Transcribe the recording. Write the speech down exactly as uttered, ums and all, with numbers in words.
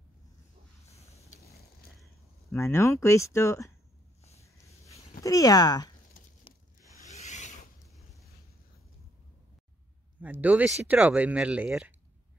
Ma non questo. Tria! Ma dove si trova il Merler?